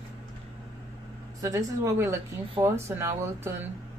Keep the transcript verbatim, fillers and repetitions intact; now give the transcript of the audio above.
So this is what we're looking for. So now we'll turn.